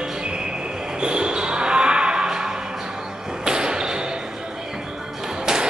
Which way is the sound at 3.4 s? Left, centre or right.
Centre.